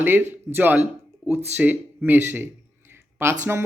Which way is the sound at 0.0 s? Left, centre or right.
Right.